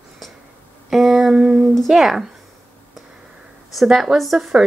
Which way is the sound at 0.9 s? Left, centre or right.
Centre.